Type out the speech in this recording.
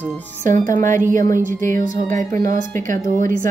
Santa Maria, Mãe de Deus, rogai por nós, pecadores,